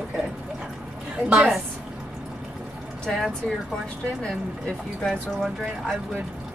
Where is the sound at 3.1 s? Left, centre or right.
Centre.